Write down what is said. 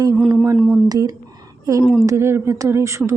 এই হনুমান মন্দির, এই মন্দিরের ভেতরে শুধু।